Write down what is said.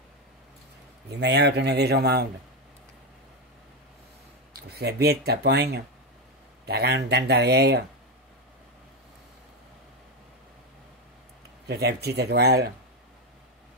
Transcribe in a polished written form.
Les meilleurs tournevis au monde. Parce que la bite, ta pogne, ta rentre dans le derrière. C'est ta petite étoile.